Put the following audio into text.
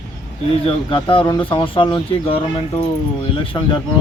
ఈ గత 2 సంవత్సరాల నుంచి గవర్నమెంట్ ఎలక్షన్ జరపడం.